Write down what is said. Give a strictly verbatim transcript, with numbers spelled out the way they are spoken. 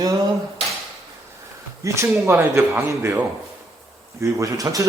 이 층 공간에 이제 방인데요. 여기 보시면 전체적으로.